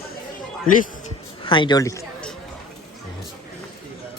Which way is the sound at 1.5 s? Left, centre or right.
Centre.